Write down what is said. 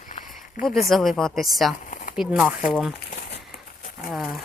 Буде заливатися під нахилом.